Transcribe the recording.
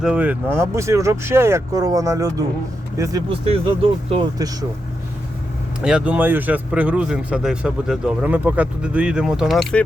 Видно. А на бусі вже взагалі як корова на льоду. Якщо пустий задок, то ти що? Я думаю, зараз пригрузимося, да і все буде добре. Ми поки туди доїдемо, то насипемо.